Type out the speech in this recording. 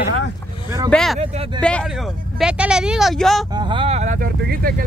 Ve, ve, ve que le digo yo. Ajá, la tortuguita que